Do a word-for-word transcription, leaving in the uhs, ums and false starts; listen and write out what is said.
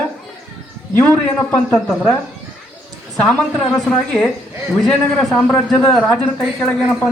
ಇವ್ರು ಏನಪ್ಪ ಅಂತಂತಂದ್ರೆ ಸಾಮಂತರ ಅರಸರಾಗಿ ವಿಜಯನಗರ ಸಾಮ್ರಾಜ್ಯದ ರಾಜರ ಕೈ ಕೆಳಗೆ ಏನಪ್ಪ.